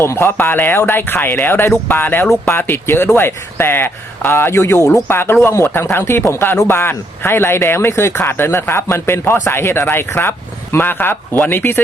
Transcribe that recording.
ผมเพาะปลาแล้วได้ไข่แล้วได้ลูกปลาแล้วลูกปลาติดเยอะด้วย แต่ อยู่ๆลูกปลาก็ร่วงหมดทั้งๆที่ผมก็อนุบาล ให้ไรแดงไม่เคยขาดเลยนะครับ มันเป็นเพราะสาเหตุอะไรครับ มาครับ วันนี้พี่